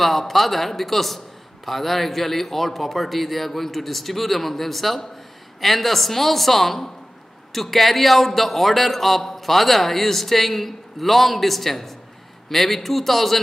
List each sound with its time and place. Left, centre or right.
0.0 s a man's voice: centre